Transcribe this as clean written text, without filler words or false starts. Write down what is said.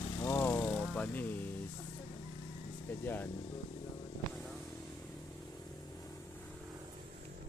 Oh, panis. Panis ka dyan.